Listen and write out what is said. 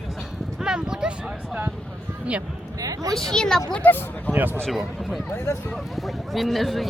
Мам, будеш? Ні. Мужчина, будеш? Не, спасибо. Він не жує.